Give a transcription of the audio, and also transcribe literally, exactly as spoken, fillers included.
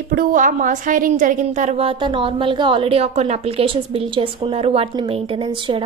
ఇప్పుడు ఆ mass hiring జరిగిన తర్వాత నార్మల్గా ఆల్రెడీ కొన్ని అప్లికేషన్స్ బిల్డ్ చేసుకున్నారు, వాటిని మెయింటెనెన్స్ చేయడం.